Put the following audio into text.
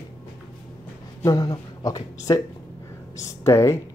No, no, no. Okay, sit. Stay.